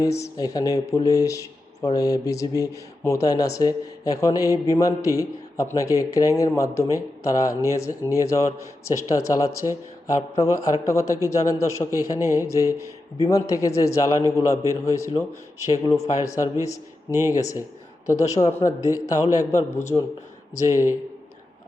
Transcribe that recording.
এখানে পুলিশ, পরে বিজিবি মোতায়েন আছে। এখন এই বিমানটি আপনাকে ক্র্যাংয়ের মাধ্যমে তারা নিয়ে যাওয়ার চেষ্টা চালাচ্ছে। আরেকটা কথা কি জানেন দর্শক, এখানে যে বিমান থেকে যে জ্বালানিগুলো বের হয়েছিল সেগুলো ফায়ার সার্ভিস নিয়ে গেছে। তো দর্শক, আপনার তাহলে একবার বুঝুন যে।